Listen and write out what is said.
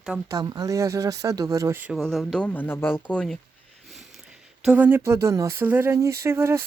Там, але я ж розсаду вирощувала вдома на балконі. То вони плодоносили раніше і виростали.